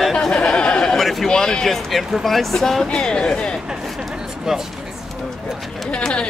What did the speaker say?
But if you want to just improvise some, well.